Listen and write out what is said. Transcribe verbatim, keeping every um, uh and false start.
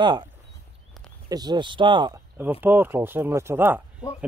That is the start of a portal similar to that. What?